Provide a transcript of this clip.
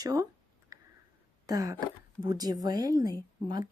Що? Так, будівельний.